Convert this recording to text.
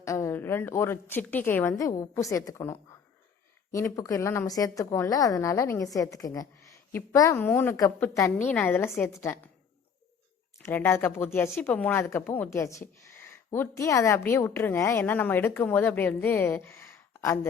ஒரு சிட்டிகை வந்து உப்பு சேர்த்துக்கணும். இனிப்புக்கு எல்லாம் நம்ம சேர்த்துக்கோம்ல, அதனால் நீங்கள் சேர்த்துக்குங்க. இப்போ 3 கப்பு தண்ணி நான் இதில் சேர்த்துட்டேன். ரெண்டாவது கப்பு ஊற்றியாச்சு. இப்போ மூணாவது கப்பும் ஊற்றியாச்சு. ஊற்றி அதை அப்படியே விட்டுருங்க. ஏன்னா நம்ம எடுக்கும் போது அப்படியே வந்து அந்த